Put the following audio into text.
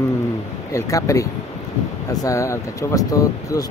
El capri, las alcachofas, todos.